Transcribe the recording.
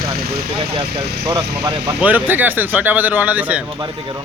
আমি ভৈরব থেকে আসছি আজকে 6টার সময় বাড়ি। ভৈরব থেকে আসছেন, 6টা বাজে রওনা দিয়েছেন। বাড়ি থেকে।